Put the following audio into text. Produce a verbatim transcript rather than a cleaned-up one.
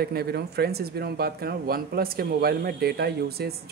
एक नए वीडियो में। फ्रेंड्स, इस वीडियो में बात कर रहा हूँ वन प्लस के मोबाइल में डेटा यूसेज।